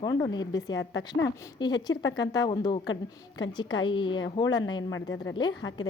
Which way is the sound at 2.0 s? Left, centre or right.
Left.